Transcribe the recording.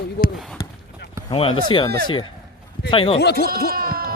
이거를. 영호야, 안 다치게, 안 다치게. 사이 넣어. 돌아 돌아 돌아.